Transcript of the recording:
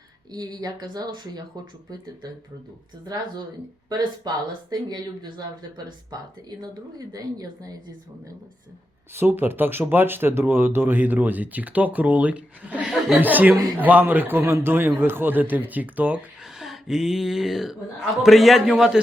І я казала, що я хочу пити той продукт. Зразу переспала з тим, я люблю завжди переспати. І на другий день я з нею зізвонилася. Супер. Так що бачите, дорогі друзі, TikTok рулить. І всім вам рекомендуємо виходити в TikTok і приєднуватися.